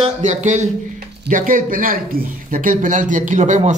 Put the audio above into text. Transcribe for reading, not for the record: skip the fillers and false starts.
De aquel penalti, aquí lo vemos.